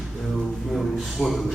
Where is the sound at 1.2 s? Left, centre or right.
Left.